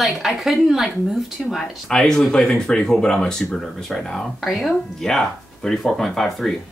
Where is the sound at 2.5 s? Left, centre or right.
Centre.